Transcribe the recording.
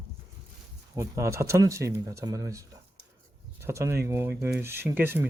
4,000원치입니다. 잠깐만요. 4,000원이고 이거 신깨십니다.